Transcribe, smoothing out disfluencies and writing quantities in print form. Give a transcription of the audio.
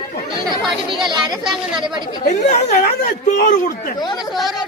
நீங்க படிப்பீங்களே, அரசாங்கம் தானே படிப்பீங்க. என்ன, நான் தான் சோறு கொடுத்தேன். சோறு.